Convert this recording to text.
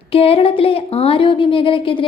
കേരളത്തിലെ ആരോഗ്യ മേഖലയ്ക്കെതിരെ.